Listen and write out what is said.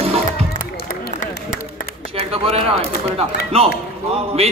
Počkej, jak to bude dál, jak to bude dál. No, vy.